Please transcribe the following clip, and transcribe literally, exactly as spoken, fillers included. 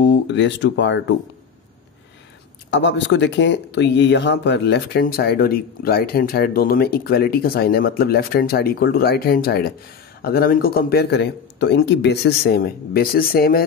Raise to power two. अब आप इसको देखें तो ये यहाँ पर left hand side और right hand side दोनों में इक्वालिटी का साइन है, मतलब left hand side equal to right hand side है। अगर हम इनको कंपेयर करें तो इनकी बेसिस सेम है, बेसिस सेम है।